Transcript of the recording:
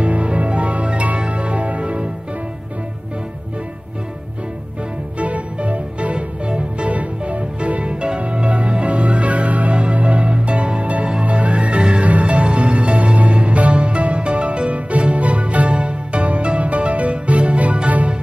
(no speech)